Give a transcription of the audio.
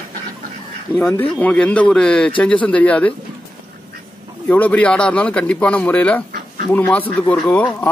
நீங்கள் வந்து உங்களுக்கு எந்த ஒரு சேஞ்சஸும் தெரியாது. எவ்வளோ பெரிய ஆடாக இருந்தாலும் கண்டிப்பான முறையில் 3 மாதத்துக்கு ஒருக்கவோ.